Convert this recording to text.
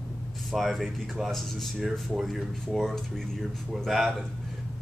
5 AP classes this year, 4 the year before, 3 the year before that. And